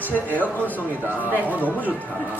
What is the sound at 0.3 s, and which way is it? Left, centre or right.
A man's voice, left.